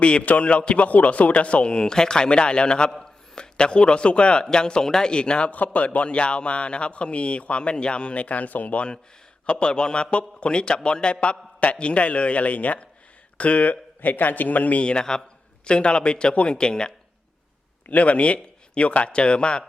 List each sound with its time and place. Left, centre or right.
0.0 s a man's voice: left
5.5 s a man's voice: left
9.5 s a man's voice: left
14.8 s a man's voice: centre
16.3 s a man's voice: left
16.6 s a man's voice: left
17.8 s a man's voice: left